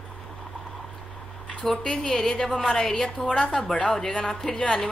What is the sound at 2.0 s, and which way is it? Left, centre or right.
A woman's voice, centre.